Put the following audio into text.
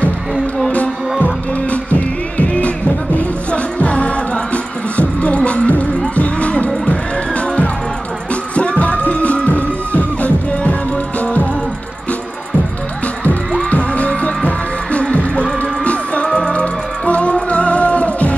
돌아보는지 내가 미쳤나봐. 자존심도 없는지 세 바퀴 돌듯이 절대 안 볼 거야 하면서 다시 또 이러고 있어. Oh no.